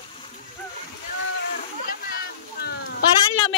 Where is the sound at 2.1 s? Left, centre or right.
Left.